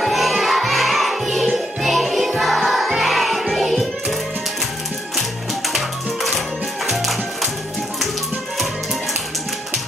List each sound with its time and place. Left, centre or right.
0.0 s music: centre
5.7 s music: centre